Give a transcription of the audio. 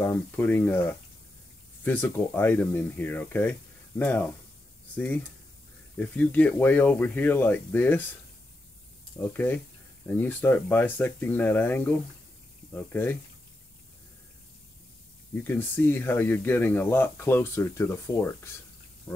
I'm putting a physical item in here, okay? Now, see, if you get way over here like this, okay, and you start bisecting that angle, okay, you can see how you're getting a lot closer to the forks.